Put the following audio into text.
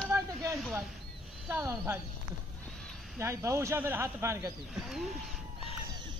ونڄ تے گیند کوں ونڄ۔ چل ہݨ بھڄ۔ یہاں بہوشا میرا ہتھ بھن گھتی۔